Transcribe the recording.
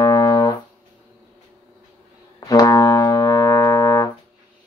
(no speech)